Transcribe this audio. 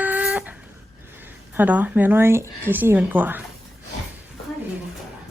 ฮะดอแมวน้อยกี่ซี่มันกว่า